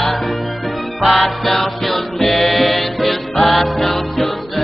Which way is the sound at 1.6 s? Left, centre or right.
Centre.